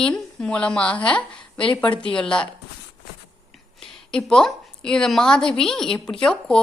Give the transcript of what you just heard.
மூலமாக வெளிப்படுத்தியுள்ளார். இப்போ இந்த மாதவி எப்படியோ.